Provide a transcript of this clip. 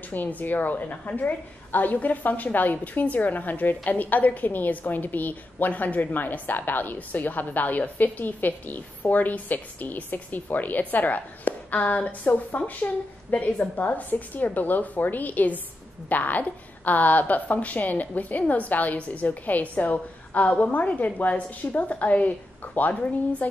Between 0 and 100, you'll get a function value between 0 and 100, and the other kidney is going to be 100 minus that value. So you'll have a value of 50, 50, 40, 60, 60, 40, etc. So function that is above 60 or below 40 is bad, but function within those values is okay. So what Marta did was she built a quadrinees, I